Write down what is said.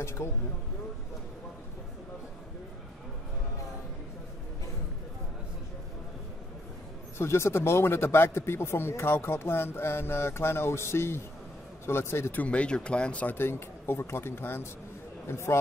Get you cold, man. So just at the moment at the back, the people from Cowcotland and Clan OC. So let's say the two major clans, I think, overclocking clans. In front.